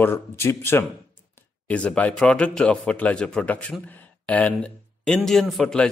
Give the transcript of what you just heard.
Gypsum is a byproduct of fertilizer production, and Indian